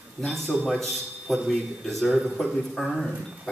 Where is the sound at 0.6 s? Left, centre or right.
Centre.